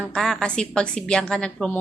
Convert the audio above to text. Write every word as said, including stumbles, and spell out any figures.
Kasi pag si Bianca nag-promote